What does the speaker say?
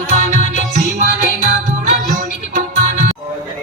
పంపానానే చీమలైనా కూడా లోనికి పంపానా.